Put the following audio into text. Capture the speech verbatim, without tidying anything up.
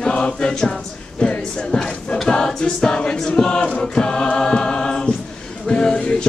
Of the drums, there is a life about to start when tomorrow comes. Will you?